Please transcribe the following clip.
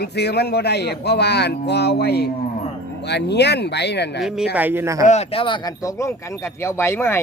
ซื้อมันบ่ได้ เพราะว่าอันพอเอาไว้อันเฮียนใบนั่นน่ะ มีใบอยู่นะครับ เออ แต่ว่าคันตกลงกันก็สิเอาใบมาให้